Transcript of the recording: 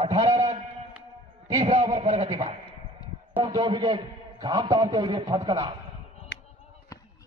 18 run, तीसरा over प्रगति पर, 2 wicket, घाम तापते हुए फर्स्ट क्लास।